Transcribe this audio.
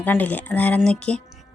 കണ്ടില്ലേ, അതാരെന്നൊക്കെ.